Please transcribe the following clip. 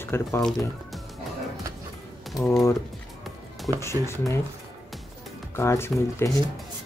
कर पाओगे। और कुछ इसमें कार्ड्स मिलते हैं।